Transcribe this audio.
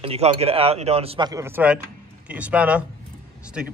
And you can't get it out, you don't want to smack it with a thread. Get your spanner, stick it.